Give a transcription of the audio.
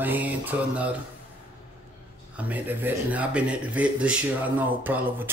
Hand to another. I'm at the vet now. I've been at the vet this year, I know probably over